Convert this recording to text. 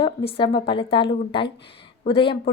మిశ్రమ ఫలితాలు ఉంటాయి. ఉదయం.